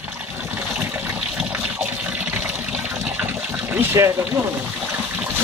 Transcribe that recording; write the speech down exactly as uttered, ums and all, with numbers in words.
Enxerga, viu, Ronaldo?